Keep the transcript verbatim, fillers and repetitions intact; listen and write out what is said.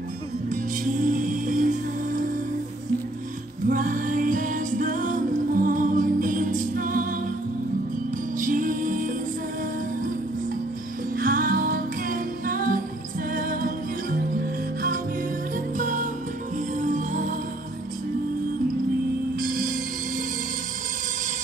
Jesus, bright as the morning star. Jesus, how can I tell you how beautiful you are to me?